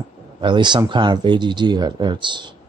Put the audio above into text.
At least some kind of ADD. It's